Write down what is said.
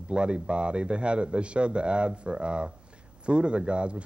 Bloody body. They had it. They showed the ad for Food of the Gods, which